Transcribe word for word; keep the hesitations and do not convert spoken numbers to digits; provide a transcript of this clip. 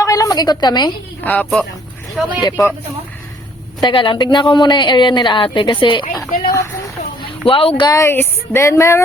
Okay lang mag-ikot kami? Apo. Sige po. Teka lang, tignan ko muna yung area nila ate kasi. Wow guys! Then meron.